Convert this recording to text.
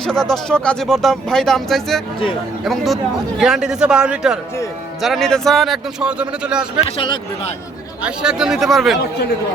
হাজার দর্শক আজিবর দাম ভাই দাম চাইছে এবং দুধ গ্যারান্টি দিচ্ছে 12 লিটার। যারা নিতে চান একদম সরজমিনে চলে আসবেন, আশা লাগবে ভাই, আসে একদম নিতে পারবেন।